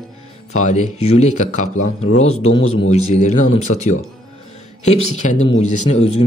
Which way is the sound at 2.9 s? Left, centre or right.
Left.